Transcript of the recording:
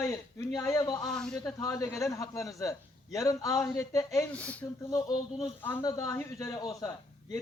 Dünyaya ve ahirete taalluk eden haklarınızı yarın ahirette en sıkıntılı olduğunuz anda dahi üzere olsa.